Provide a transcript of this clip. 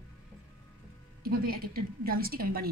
এভাবে এক একটা ড্রামস্টিক আমি বানিয়ে।